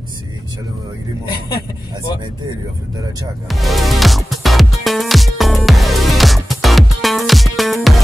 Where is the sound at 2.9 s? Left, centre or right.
Centre.